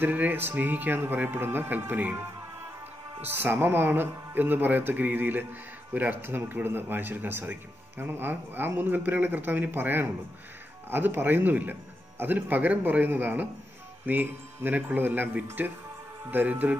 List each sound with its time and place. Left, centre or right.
0.0 s speech: right